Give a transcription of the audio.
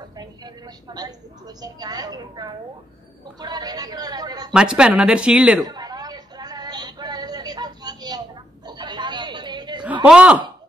మర్చిపోయాను, నా దగ్గర షీల్డ్ లేదు. ఓ.